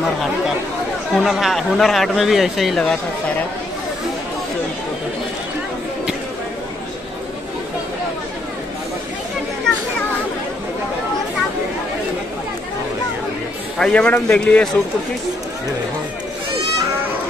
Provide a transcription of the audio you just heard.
हुनर हाट का। हुनर हाट में भी ऐसे ही लगा था सारा। आइए मैडम देख लीजिए सूट कुर्ती।